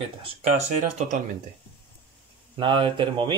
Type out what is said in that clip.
Caseras totalmente. Nada de Thermomix.